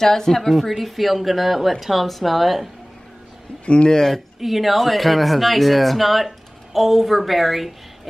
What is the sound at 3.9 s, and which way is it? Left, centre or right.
Speech, centre.